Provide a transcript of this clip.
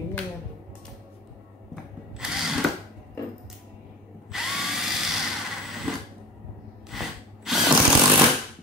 Nha anh em.